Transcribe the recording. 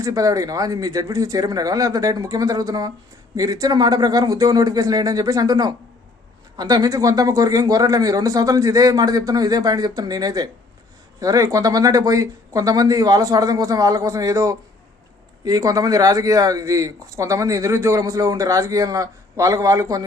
పదవి అడిగినావా? మీ ZPTC chairman అడిగావా? లేకపోతే డైరెక్ట్ ముఖ్యమంత్రి అడుగుతున్నావా? మీరు ఇచ్చిన మాట ప్రకారం ఉద్యోగ నోటిఫికేషన్ వేయండి అని చెప్పేసి అంటున్నాం. అంతకుమించి కొంతమంది కోరిక ఏం కోరట్లే. మీరు 2 సంవత్సరాల నుంచి ఇదే మాట చెప్తున్నాం, ఇదే పాయింట్ చెప్తున్నాం నేనైతే. సరే, కొంతమంది అంటే పోయి కొంతమంది వాళ్ళ స్వార్థం కోసం వాళ్ళ కోసం ఏదో ఈ కొంతమంది రాజకీయ ఇది కొంతమంది నిరుద్యోగుల ముసలో ఉండే రాజకీయాల వాళ్ళకు వాళ్ళు కొన్ని.